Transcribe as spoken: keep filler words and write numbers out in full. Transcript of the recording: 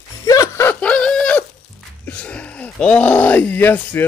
Oh, yes, yes.